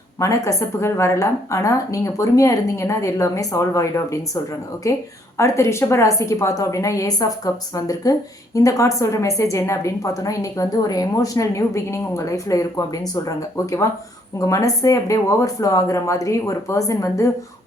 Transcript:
மனக்கசப்புகள் வரலாம். ஆனால் நீங்கள் பொறுமையாக இருந்தீங்கன்னா அது எல்லாமே சால்வ் ஆகிடும் அப்படின்னு சொல்கிறாங்க. ஓகே, அடுத்து ரிஷப ராசிக்கு பார்த்தோம் அப்படின்னா ace of cups வந்திருக்கு. இந்த கார்டு சொல்கிற மெசேஜ் என்ன அப்படின்னு பார்த்தோம்னா, இன்றைக்கி வந்து ஒரு emotional new beginning உங்கள் லைஃப்பில் இருக்கும் அப்படின்னு சொல்கிறாங்க. ஓகேவா? உங்கள் மனசே அப்படியே ஓவர் ஃப்ளோ ஆகுற மாதிரி ஒரு பர்சன் வந்து